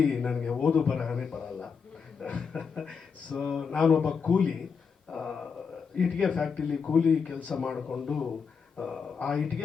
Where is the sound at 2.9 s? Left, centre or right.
Left.